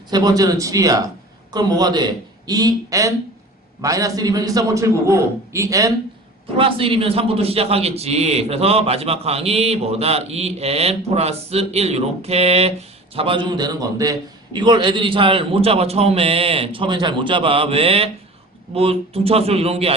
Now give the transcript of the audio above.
세 번째는 7이야. 그럼 뭐가 돼? 2n 마이너스 1이면 13579고 2n 플러스 1이면 3부터 시작하겠지. 그래서 마지막 항이 뭐다? 2n 플러스 1 이렇게 잡아주면 되는 건데 이걸 애들이 잘 못 잡아. 처음엔 잘 못 잡아. 왜? 뭐 등차수열 이런 게.